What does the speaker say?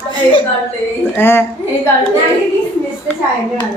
ഏ.